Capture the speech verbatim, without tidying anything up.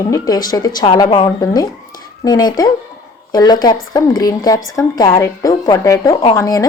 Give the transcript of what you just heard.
Taste అయితే చాలా బాగుంటుంది. నేనైతే yellow capsicum, green capsicum, carrot, potato, onion.